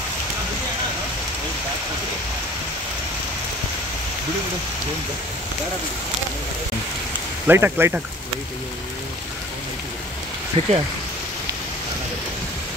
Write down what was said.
Light ಹಾಕ್, light ಹಾಕ್. ಯಾಕೆ?